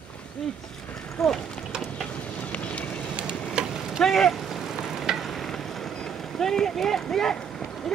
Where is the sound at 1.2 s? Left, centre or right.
Centre.